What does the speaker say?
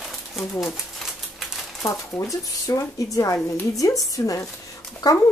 Вот. Подходит все идеально. Единственное, кому